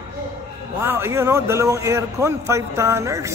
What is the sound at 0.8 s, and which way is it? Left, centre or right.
A man's voice, centre.